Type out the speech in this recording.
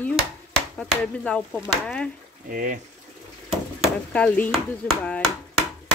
Pra terminar o pomar. É. Vai ficar lindo demais.